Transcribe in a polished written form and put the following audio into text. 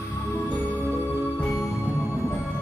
(no speech)